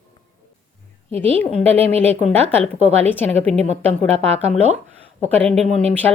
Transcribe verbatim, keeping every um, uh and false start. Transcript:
ఇది ఉండలేమీ లేకుండా కలుపుకోవాలి శనగపిండి మొత్తం కూడా పాకంలో. ఒక రెండు మూడు నిమిషాలు.